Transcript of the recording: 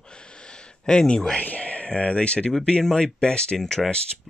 Anyway, they said it would be in my best interests.